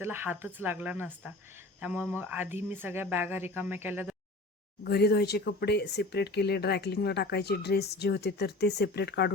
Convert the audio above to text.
त्याला हातच लागला नसता. त्यामुळे मग आधी मी सगळ्या बॅगा रिकाम्या केल्या. घरी धुवायचे कपडे सेपरेट केले, ड्रायक्लिनला टाकायचे ड्रेस जे होते तर ते सेपरेट काढून.